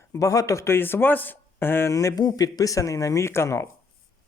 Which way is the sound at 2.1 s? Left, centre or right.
Left.